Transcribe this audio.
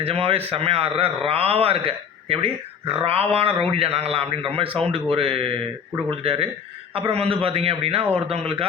நிஜமாவே செம்மையாக ஆடுற, ராவாக இருக்க, எப்படி ராவான ரவுடிடா நாங்களாம் அப்படின்ற மாதிரி சவுண்டுக்கு ஒரு கொடுத்துட்டாரு. அப்புறம் வந்து பார்த்தீங்க அப்படின்னா ஒருத்தவங்களுக்காக.